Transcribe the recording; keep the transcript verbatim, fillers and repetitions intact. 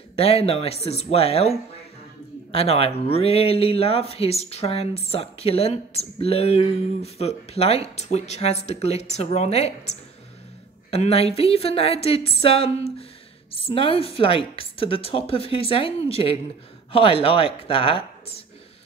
They're nice as well. And I really love his Transucculent blue footplate, which has the glitter on it. And they've even added some snowflakes to the top of his engine. I like that.